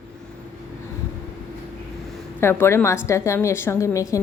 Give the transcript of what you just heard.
তারপরে মাছটাকে আমি এর সঙ্গে মেখে।